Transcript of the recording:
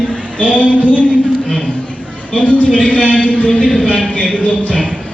กองทุนสวัสดิการชุมชนเทศบาลเขตอุดมศักดิ์